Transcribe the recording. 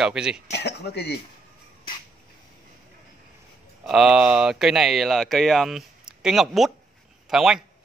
Cái gì? Không biết cái gì. Cây này là cây ngọc bút, phải không anh?